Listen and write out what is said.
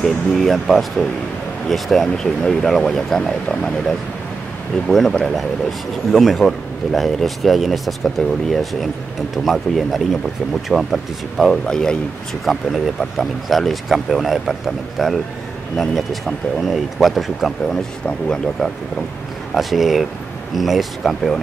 Él vivía en Pasto y este año se vino a vivir a la Guayacana. De todas maneras, es bueno para el ajedrez, es lo mejor del ajedrez que hay en estas categorías en Tumaco y en Nariño, porque muchos han participado. Ahí hay subcampeones departamentales, campeona departamental, una niña que es campeona y 4 subcampeones que están jugando acá, que fueron hace un mes campeones.